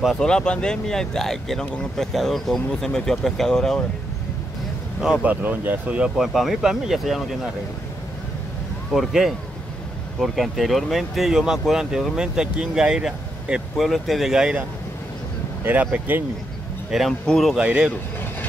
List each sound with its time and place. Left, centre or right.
0.1 s speech: centre
5.2 s speech: right
6.1 s speech: centre
8.9 s speech: centre
15.6 s speech: centre
16.9 s speech: centre
17.6 s speech: centre